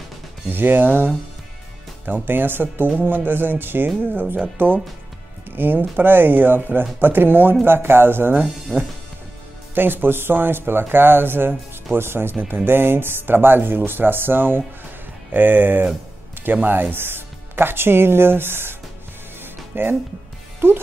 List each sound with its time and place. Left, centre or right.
0.5 s speech: right
9.8 s speech: right
19.4 s music: right
20.6 s speech: right